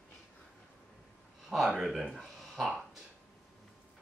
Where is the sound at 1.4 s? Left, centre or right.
Centre.